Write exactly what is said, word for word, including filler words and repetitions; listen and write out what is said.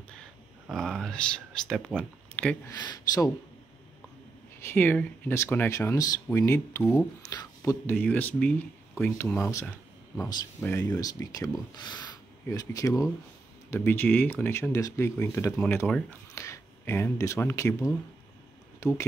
uh, step one. Okay, so here in this connections, we need to put the U S B going to mouse, uh, mouse by a U S B cable. U S B cable, the V G A connection display going to that monitor, and this one cable, two